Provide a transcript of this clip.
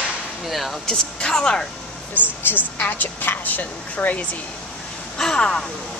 You know, just color, just at your passion, crazy. Ah.